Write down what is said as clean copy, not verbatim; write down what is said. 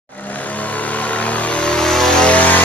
(no speech)